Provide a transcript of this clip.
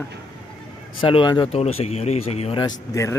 Saludando a todos los seguidores y seguidoras de